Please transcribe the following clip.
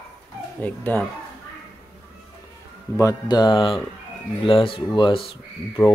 Like that. But the glass was broken.